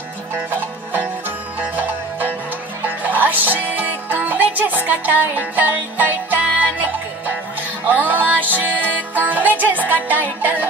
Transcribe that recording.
आशिकों में जिसका title Titanic, ओ आशिकों में जिसका टाइटल।